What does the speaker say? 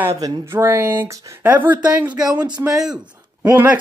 Having drinks. Everything's going smooth. Well, next